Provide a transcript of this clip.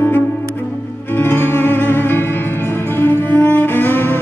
(no speech)